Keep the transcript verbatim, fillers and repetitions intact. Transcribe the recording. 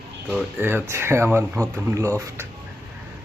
তো এ হচ্ছে আমার নতুন লফট।